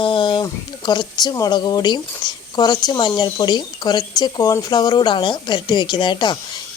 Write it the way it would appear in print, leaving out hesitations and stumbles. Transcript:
കുറച്ച് മുളക് പൊടിയും കുറച്ച് മഞ്ഞൾപ്പൊടിയും കുറച്ച് കോൺഫ്ലവറൂടാണ് പുരട്ടി വെക്കുന്നത് കേട്ടോ.